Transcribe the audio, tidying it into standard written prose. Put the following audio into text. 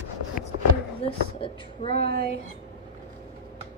Let's give this a try.